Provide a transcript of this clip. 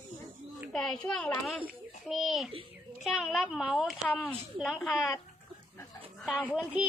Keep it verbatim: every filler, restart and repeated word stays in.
แต่ช่วงหลังมีช่างรับเหมาทำหลังคา ต่างพื้นที่